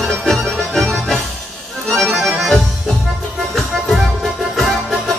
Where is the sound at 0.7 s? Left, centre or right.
Centre.